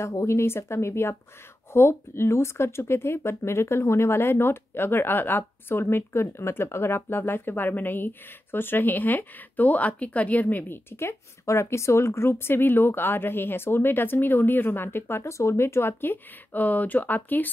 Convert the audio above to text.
हो ही नहीं सकता। मे बी आप होप लूज कर चुके थे, बट मिरेकल होने वाला है। नॉट अगर आप सोलमेट को, मतलब अगर आप लव लाइफ के बारे में नहीं सोच रहे हैं तो आपकी करियर में भी, ठीक है, और आपकी सोल ग्रुप से भी लोग आ रहे हैं। Soulmate doesn't mean only romantic partner, soulmate जो आपकी।